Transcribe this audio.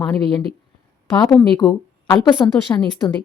మానివేయండి. పాపం మీకు అల్ప సంతోషాన్ని ఇస్తుంది.